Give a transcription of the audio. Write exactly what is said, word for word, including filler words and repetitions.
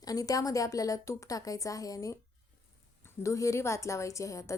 आणि त्यामध्ये आपल्याला तूप टाकायचं आहे आणि दुहेरी वात लावायची आहे. आता.